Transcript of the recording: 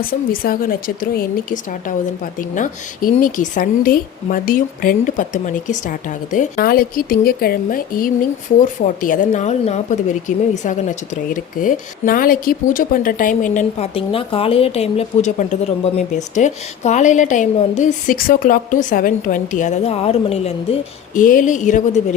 மாதம் விசாக நட்சத்திரம் என்றைக்கு ஸ்டார்ட் ஆகுதுன்னு பார்த்தீங்கன்னா, இன்றைக்கி சண்டே மதியம் 2:10 மணிக்கு ஸ்டார்ட் ஆகுது. நாளைக்கு திங்கக்கிழமை ஈவினிங் 4:40, அதாவது 4:40 வரைக்குமே விசாக நட்சத்திரம் இருக்குது. நாளைக்கு பூஜை பண்ணுற டைம் என்னன்னு பார்த்தீங்கன்னா, காலையில் டைமில் பூஜை பண்ணுறது ரொம்பவுமே பெஸ்ட்டு. காலையில் டைமில் வந்து 6 o'clock to 7:20, அதாவது 6 மணிலேருந்து 7:20 வரைக்கும்.